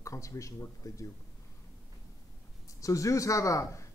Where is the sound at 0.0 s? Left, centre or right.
Left.